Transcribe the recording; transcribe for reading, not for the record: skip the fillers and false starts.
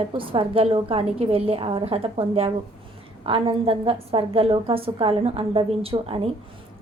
స్వర్గలోకానికి వెళ్ళే అర్హత పొందావు. ఆనందంగా స్వర్గలోక సుఖాలను అనుభవించు అని.